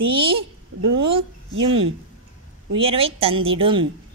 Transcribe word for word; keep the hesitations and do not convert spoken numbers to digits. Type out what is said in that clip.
தி to யும் உயர்வை தந்திடும்.